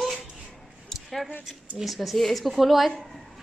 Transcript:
इसका से इसको खोलो आयत।